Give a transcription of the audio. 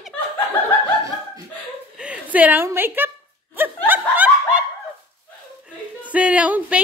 ¿Será un make-up? ¿Será un